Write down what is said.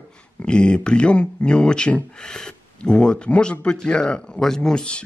И прием не очень. Вот. Может быть, я возьмусь.